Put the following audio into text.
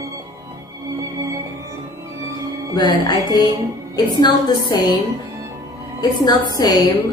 But I think it's not the same. It's not same.